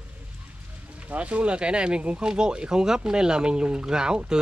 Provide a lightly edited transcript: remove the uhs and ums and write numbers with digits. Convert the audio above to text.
Nói chung là cái này mình cũng không vội, không gấp nên là mình dùng gáo từ.